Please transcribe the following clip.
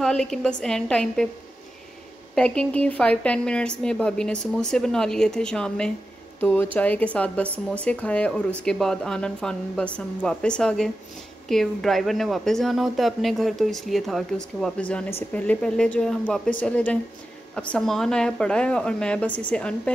था, लेकिन बस एंड टाइम पे पैकिंग की 5-10 मिनट्स में भाभी ने समोसे बना लिए थे शाम में, तो चाय के साथ बस समोसे खाए और उसके बाद आनन फानन बस हम वापस आ गए कि ड्राइवर ने वापस जाना होता है अपने घर, तो इसलिए था कि उसके वापस जाने से पहले पहले जो है हम वापस चले जाएं। अब सामान आया पड़ा है और मैं बस इसे अनपैक।